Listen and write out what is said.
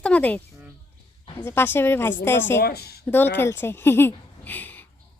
তোমাদের এই যে পাশের বাড়ি ভাইস্তা এসে দোল খেলছে।